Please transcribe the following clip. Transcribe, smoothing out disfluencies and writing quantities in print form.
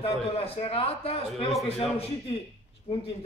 La serata, spero che siano usciti spunti.